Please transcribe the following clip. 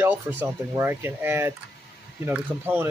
Shelf or something where I can add, the components.